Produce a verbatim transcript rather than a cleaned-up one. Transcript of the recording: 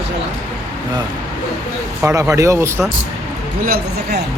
হ্যাঁ, ফাটাফাটি অবস্থা।